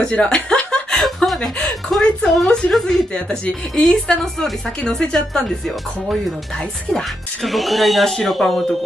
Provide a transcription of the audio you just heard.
こちら。もうね、こいつ面白すぎて、私、インスタのストーリー先載せちゃったんですよ。こういうの大好きだ。シカゴクライナー白パン男。